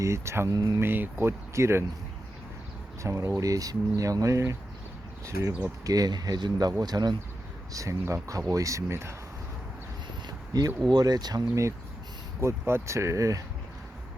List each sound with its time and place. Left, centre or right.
0.0 s speech: right
0.5 s speech: right
0.8 s speech: right
3.0 s speech: right
5.8 s speech: right
7.7 s speech: right
10.2 s a sound: right
10.8 s speech: right
12.4 s speech: right